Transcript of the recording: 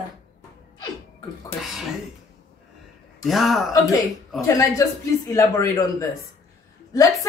Good question. Yeah. Okay, can I just please elaborate on this? Let's